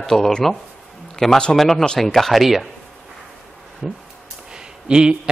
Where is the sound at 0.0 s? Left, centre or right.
Centre.